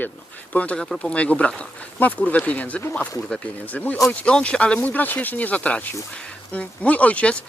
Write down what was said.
Jedno. Powiem tak a propos mojego brata. Ma w kurwę pieniędzy, bo ma w kurwę pieniędzy. Mój ojciec, ale mój brat się jeszcze nie zatracił. Mój ojciec.